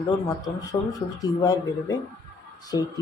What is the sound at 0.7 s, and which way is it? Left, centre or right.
Speech, centre.